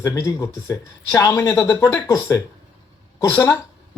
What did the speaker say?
Meeting করতেছে, সে আওয়ামী নেতাদের protect করছে, করছে না?